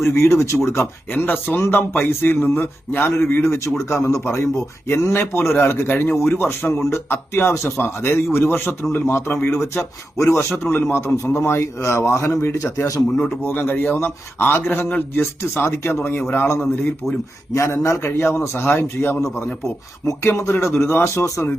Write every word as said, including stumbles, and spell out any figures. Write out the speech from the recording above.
ഒരു വീട് വെച്ച് കൊടുക്കാം, എന്റെ സ്വന്തം പൈസയിൽ നിന്ന് ഞാനൊരു വീട് വെച്ച് കൊടുക്കാം എന്ന് പറയുമ്പോൾ എന്നെ പോലെ ഒരാൾക്ക് കഴിഞ്ഞ ഒരു വർഷം കൊണ്ട് അത്യാവശ്യം സ്വ- അതായത് ഈ ഒരു വർഷത്തിനുള്ളിൽ മാത്രം വീട് വെച്ച, ഒരു വർഷത്തിനുള്ളിൽ മാത്രം സ്വന്തമായി ആ, വാഹനം മേടിച്ച് അത്യാവശ്യം മുന്നോട്ട് പോകാൻ കഴിയാവുന്ന ആഗ്രഹങ്ങൾ ജസ്റ്റ് സാധിക്കാൻ തുടങ്ങിയ ഒരാളെന്ന നിലയിൽ പോലും ഞാൻ എന്നാൽ കഴിയാവുന്ന സഹായം ചെയ്യാമെന്ന് പറഞ്ഞപ്പോൾ മുഖ്യമന്ത്രിയുടെ ദുരിതാശ്വാസ നിധി.